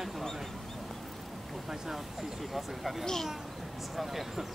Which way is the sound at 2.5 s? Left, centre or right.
Centre.